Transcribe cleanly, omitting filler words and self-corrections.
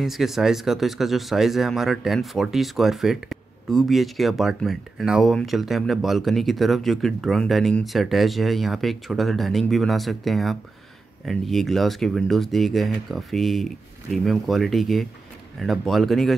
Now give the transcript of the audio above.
इसके साइज़ का, तो इसका जो साइज़ है हमारा 1040 square feet, 2 BHK apartment. And आओ हम चलते हैं अपने बालकनी की तरफ, जो कि ड्राइंग डाइनिंग से अटैच है। यहाँ पे एक छोटा सा डाइनिंग भी बना सकते हैं आप। एंड ये ग्लास के विंडोज़ दिए गए हैं काफ़ी प्रीमियम क्वालिटी के। एंड अब बालकनी का।